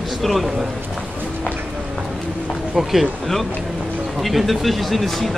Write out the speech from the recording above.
Destroy. Okay. Look, even the fish is in the sea.